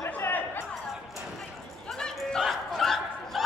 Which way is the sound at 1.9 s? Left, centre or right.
Centre.